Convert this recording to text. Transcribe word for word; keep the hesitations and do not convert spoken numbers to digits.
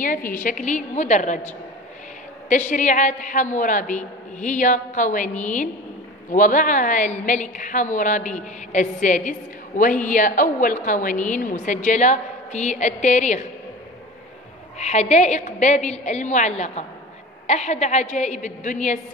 في شكل مدرج. تشريعات حمورابي هي قوانين وضعها الملك حمورابي السادس، وهي أول قوانين مسجلة في التاريخ. حدائق بابل المعلقة أحد عجائب الدنيا.